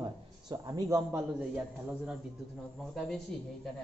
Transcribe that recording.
হয়। চ' আমি গম পালোঁ যে ইয়াত হেল'জেনৰ বিদ্যুৎ ধনাত্মকতা বেছি, সেইকাৰণে।